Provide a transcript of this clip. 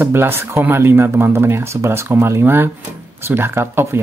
11,5 teman-teman ya, 11,5 sudah cut off ya.